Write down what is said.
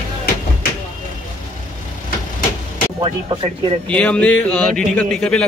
Body पकड़ के रखें। ये हमने डीडी का स्पीकर पे।